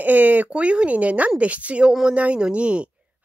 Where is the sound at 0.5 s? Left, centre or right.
Right.